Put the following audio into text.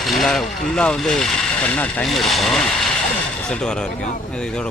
ஃபுல்லாக வந்து பண்ணால் டைம் எடுக்கும் ரிசல்ட் வர வரைக்கும். இதோட.